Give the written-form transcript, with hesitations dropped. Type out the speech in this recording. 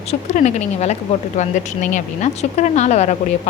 சுக்கிரனுக்கு நீங்கள் விளக்கு போட்டுட்டு வந்துட்டு இருந்தீங்க அப்படின்னா சுக்கிரனால் வரக்கூடிய